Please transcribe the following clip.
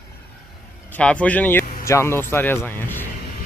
Kafi Hoca'nın yeri. Can Dostlar yazan yer.